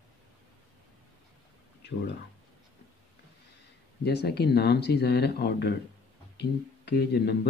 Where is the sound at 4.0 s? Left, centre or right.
Left.